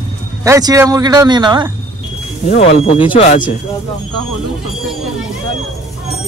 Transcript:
এই চিড়ে মুরগিটাও নিয়ে নাও। হ্যাঁ, এই অল্প কিছু আছে। লঙ্কা, হলুদ, সরষের তেল, মুগ ডাল।